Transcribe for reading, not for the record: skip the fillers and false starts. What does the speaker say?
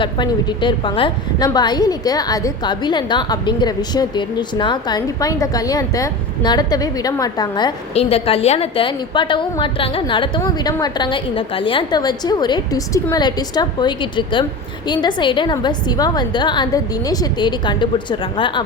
Cut பண்ணி விட்டுட்டே இருப்பாங்க. நம்ம அயலிக்கு அது கபிலன் தான் அப்படிங்கிற விஷயம் தெரிஞ்சிச்சுன்னா கண்டிப்பாக இந்த கல்யாணத்தை நடத்தவே விட மாட்டாங்க. இந்த கல்யாணத்தை நிப்பாட்டவும் மாட்டுறாங்க, நடத்தவும் விட மாட்டுறாங்க. இந்த கல்யாணத்தை வச்சு ஒரே ட்விஸ்ட்டுக்கு மேலே ட்விஸ்ட்டாக போய்கிட்டு இருக்கு. இந்த சைடு நம்ம சிவா வந்து அந்த தினேஷை தேடி கண்டுபிடிச்சிடுறாங்க.